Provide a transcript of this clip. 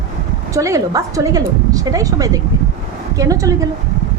চলে গেল, বাস চলে গেল, সেটাই সবাই দেখবে। কেন চলে গেল?